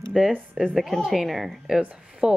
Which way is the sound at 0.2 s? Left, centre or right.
Centre.